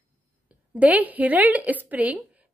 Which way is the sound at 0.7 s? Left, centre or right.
Right.